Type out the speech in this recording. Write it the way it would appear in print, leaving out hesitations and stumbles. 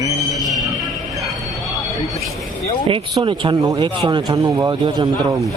196, 196 ભાવ થયો છે મિત્રો.